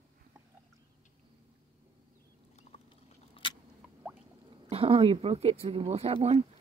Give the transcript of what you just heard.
Oh, you broke it so we can both have one?